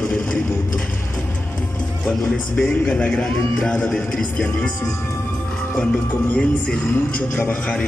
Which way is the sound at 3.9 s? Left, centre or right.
Centre.